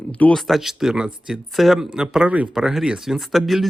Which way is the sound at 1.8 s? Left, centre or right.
Centre.